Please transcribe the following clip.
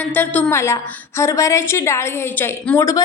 नंतर तुम्हाला हरभऱ्याची डाळ घ्यायची आहे. मूठभर.